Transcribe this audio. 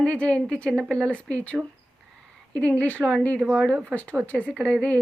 గాంధీ జయంతి చిన్నపిల్లల స్పీచు. ఇది ఇంగ్లీష్లో అండి. ఇది వర్డ్ ఫస్ట్ వచ్చేసి ఇక్కడ ఇది.